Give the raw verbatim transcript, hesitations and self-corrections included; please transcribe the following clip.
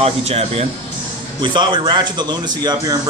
Hockey champion. We thought we'd ratchet the lunacy up here and